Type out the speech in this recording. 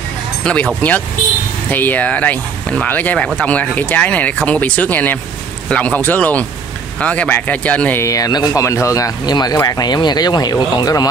Nó bị hụt nhớt. Thì ở đây mình mở cái trái bạc bê tông ra thì cái trái này không có bị xước nha anh em, lòng không xước luôn. Đó, cái bạc ở trên thì nó cũng còn bình thường à, nhưng mà cái bạc này giống như cái dấu hiệu còn rất là mới.